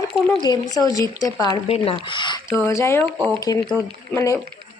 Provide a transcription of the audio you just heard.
কোনো গেমসেও জিততে পারবে না। তো যাই হোক, ও কিন্তু মানে।